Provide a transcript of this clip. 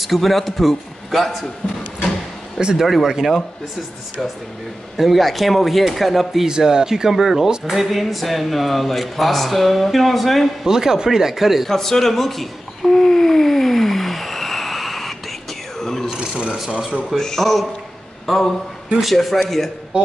Scooping out the poop. Got to. This is dirty work, you know? This is disgusting, dude. And then we got Cam over here cutting up these cucumber rolls. Beans and pasta. You know what I'm saying? But look how pretty that cut is. Katsuramuki. Thank you. Let me just get some of that sauce real quick. Oh, oh. New chef right here.